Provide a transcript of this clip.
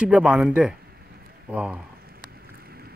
10여 많은데, 와.